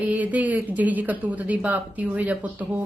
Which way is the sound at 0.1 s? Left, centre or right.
Right.